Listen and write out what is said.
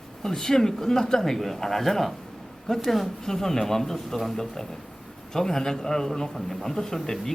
근데 시험이 끝났잖아, 이거. 안 하잖아. 그때는 순서 내 마음대로 써도 관계없다. 이거야. 종이 한 장 깔아놓고 내 마음대로 쓸 때.